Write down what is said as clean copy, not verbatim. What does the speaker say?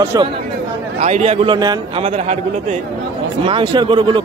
দর্শক আইডিয়াগুলো নেন, আমাদের হাটগুলোতে মাংসের গরুগুলো।